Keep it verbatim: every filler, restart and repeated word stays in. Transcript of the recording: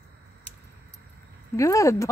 Good.